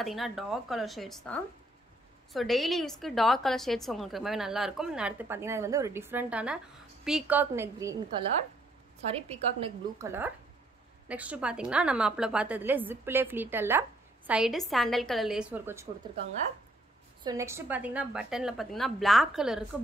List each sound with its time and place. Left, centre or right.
0.0 s a woman's voice: centre
9.3 s a woman's voice: right
11.1 s a woman's voice: centre
17.2 s a woman's voice: centre